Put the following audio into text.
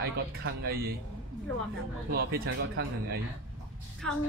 គាត់ខឹងអីហី? ធ្លាប់ ធ្លាប់ភាគច្រើនគាត់ខឹងរឿងអី? ខឹង។